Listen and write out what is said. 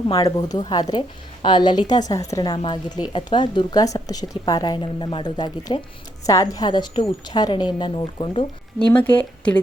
ಮಾಡಬಹುದು. ಆದರೆ ಲಲಿತಾ ಸಹಸ್ರನಾಮ ಆಗಿರಲಿ ಅಥವಾ ದುರ್ಗಾ ಸಪ್ತಶತಿ ಪಾರಾಯಣವನ್ನು ಮಾಡೋದಾಗಿದ್ದರೆ ಸಾಧ್ಯ ಆದಷ್ಟು ಉಚ್ಚಾರಣೆಯನ್ನು ನೋಡಿಕೊಂಡು ನಿಮಗೆ ತಿಳಿದ.